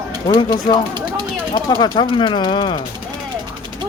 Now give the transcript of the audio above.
고용 떴어? 고성이요. 아빠가 잡으면은. 네.